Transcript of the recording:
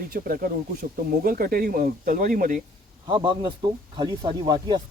प्रकार ओळखू शकतो. मोगल कटेरी तलवारीमध्ये हा भाग नसतो, खाली साधी वाटी असते.